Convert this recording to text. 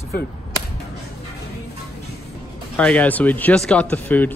Food. All right guys, so we just got the food.